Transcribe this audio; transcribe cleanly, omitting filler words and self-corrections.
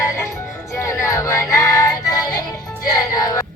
जनवनातले जनव.